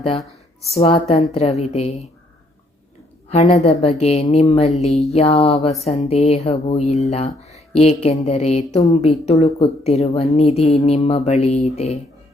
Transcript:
ಸ್ವಾತಂತ್ರ್ಯವಿದೆ. ಹಣದ ಬಗ್ಗೆ ನಿಮ್ಮಲ್ಲಿ ಯಾವ ಸಂದೇಹವೂ ಇಲ್ಲ, ಏಕೆಂದರೆ ತುಂಬಿ ತುಳುಕುತ್ತಿರುವ ನಿಧಿ ನಿಮ್ಮ ಬಳಿ ಇದೆ.